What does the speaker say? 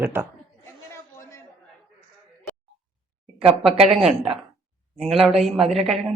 കേട്ടോ. കപ്പക്കിഴങ്ങുണ്ടോ നിങ്ങളവിടെ? ഈ മധുരക്കിഴങ്ങ്?